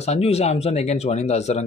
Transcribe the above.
Sanju Samson against Wanindu Hasaranga.